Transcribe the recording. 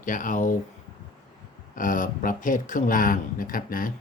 จะเอา ประเภทเครื่องรางนะครับนะ